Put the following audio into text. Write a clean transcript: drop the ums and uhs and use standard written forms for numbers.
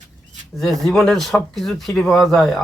যে জীবনের সব কিছু ফিরে পাওয়া যায়।